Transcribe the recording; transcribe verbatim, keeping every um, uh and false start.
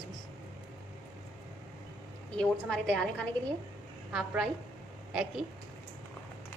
ये ओट्स हमारे तैयार हैं खाने के लिए, half fry egg की।